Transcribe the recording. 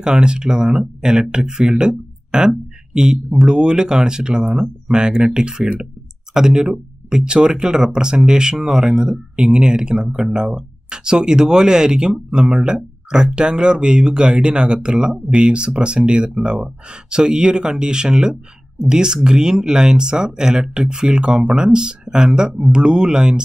കാണിച്ചിട്ടുള്ളതാണ് electric field and ഈ ബ്ലൂവിൽ കാണിച്ചിട്ടുള്ളതാണ് magnetic field. അതിന്റെ ഒരു പിക്ചോറിക്കൽ റെപ്രസെൻറ്റേഷൻ എന്ന് പറയുന്നത് ഇങ്ങനെയായിരിക്കും നമുക്ക് ഉണ്ടാവുക. സോ ഇതുപോലെയായിരിക്കും നമ്മളുടെ rectangular wave ഗൈഡിനകത്തുള്ള waves present ചെയ്തിട്ടുണ്ടാവുക. So ഈ ഒരു കണ്ടീഷനിൽ these green lines are electric field components and the blue lines.